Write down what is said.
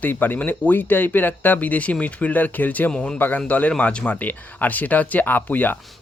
পারি, মানে ওই টাইপের একটা বিদেশি মিডফিল্ডার খেলছে মোহনবাগান দলের মাঝমাঠে, আর সেটা হচ্ছে আপুইয়া।